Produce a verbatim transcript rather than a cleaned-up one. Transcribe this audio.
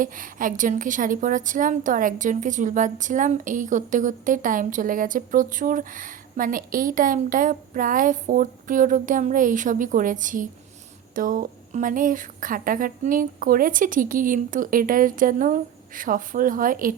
একজনকে শাড়ি পরাচ্ছিলাম তো আর একজনকে চুল বাঁধছিলাম। এই করতে করতে টাইম চলে গেছে প্রচুর। মানে এই টাইমটায় প্রায় ফোর্থ পিরিয়ড অবধি আমরা এইসবই করেছি। তো মানে খাটাখাটনি করেছি ঠিকই, কিন্তু এটা যেন সফল হয়।